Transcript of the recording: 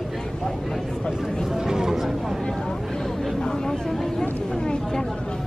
お休みですね、ちゃん。